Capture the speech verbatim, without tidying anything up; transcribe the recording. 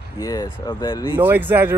Yes, of that lychee. No exaggeration.